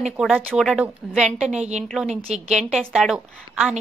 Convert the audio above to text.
కూడా చూడడు, వెంటనే ఇంట్లో నుంచి గెంటేస్తాడు అని.